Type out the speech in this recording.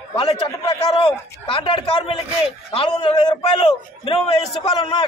వాళ్ళ చట్ట ప్రకారం కాంట్రాక్ట్ కార్మికులకి 425 రూపాయలు మినిమం వేజ్ ఇవ్వాలన్న.